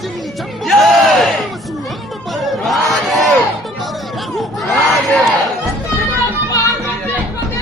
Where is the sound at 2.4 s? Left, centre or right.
Centre.